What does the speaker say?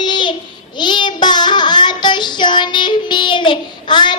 І багато що не вміли. А